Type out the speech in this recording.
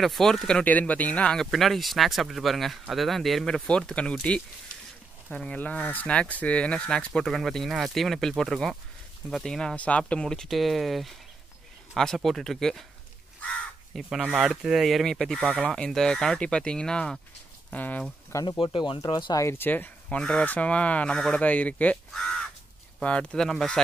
Fourth கண்ணுக்குட்டி எதுன்னு பார்த்தீங்கன்னா அங்கே பின்னாடி ஸ்நாக்ஸ் சாப்பிட்டுட்டு பாருங்க, அதுதான் இந்த எருமையோட ஃபோர்த்து கண்ணுக்குட்டி. பாருங்க, எல்லாம் ஸ்நாக்ஸ் என்ன ஸ்நாக்ஸ் போட்டிருக்கோன்னு பார்த்தீங்கன்னா தீவன பில் போட்டிருக்கோம். பார்த்தீங்கன்னா சாப்பிட்டு முடிச்சுட்டு ஆசை போட்டுட்ருக்கு. இப்போ நம்ம அடுத்த எருமையை பற்றி பார்க்கலாம். இந்த கண்ணுக்குட்டி பார்த்தீங்கன்னா கண்ணு போட்டு 1.5 வருஷம் ஆயிடுச்சு. 1.5 வருஷமாக நம்ம கூட தான் இருக்குது. இப்போ அடுத்ததை நம்ம.